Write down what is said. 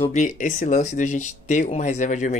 Sobre esse lance de a gente ter uma reserva de emergência.